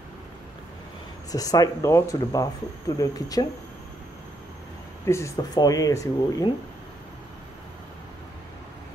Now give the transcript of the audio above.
It's a side door to the bathroom, to the kitchen. This is the foyer as you go in.